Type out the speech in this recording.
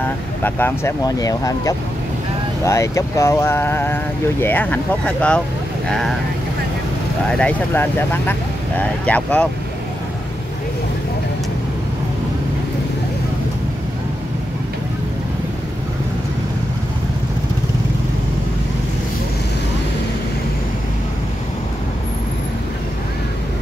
Bà con sẽ mua nhiều hơn chút. Rồi chúc cô vui vẻ hạnh phúc hả cô. Rồi đây sắp lên sẽ bán đất. Rồi, chào cô.